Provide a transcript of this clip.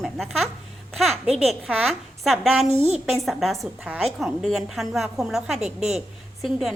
แบบนะคะ ค่ะเด็กๆ คะสัปดาห์นี้เป็นสัปดาห์สุดท้ายของเดือนธันวาคมแล้วค่ะเด็กๆ ซึ่งเดือน